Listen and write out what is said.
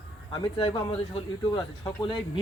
আমি চাইবো আমাদের সকল ইউটিউবার আছে সকলেই।